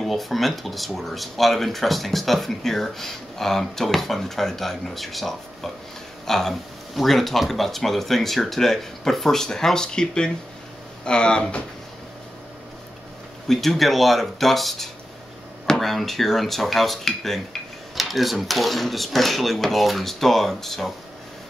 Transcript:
For mental disorders. A lot of interesting stuff in here. It's always fun to try to diagnose yourself. But we're going to talk about some other things here today. But first, the housekeeping. We do get a lot of dust around here, and so housekeeping is important, especially with all these dogs. So